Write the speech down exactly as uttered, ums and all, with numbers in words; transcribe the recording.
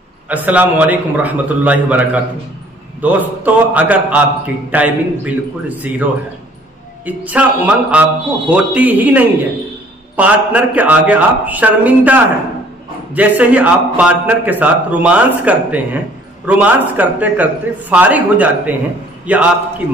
अस्सलाम वालेकुम रहमतुल्लाहि वबरकातुहू। दोस्तों, अगर आपकी टाइमिंग बिल्कुल ज़ीरो है, इच्छा उमंग आपको होती ही नहीं है, पार्टनर के आगे आप शर्मिंदा हैं, जैसे ही आप पार्टनर के साथ रोमांस करते हैं, रोमांस करते करते फारिग हो जाते हैं या आपकी।